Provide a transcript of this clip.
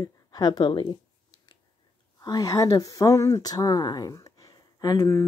happily. I had a fun time and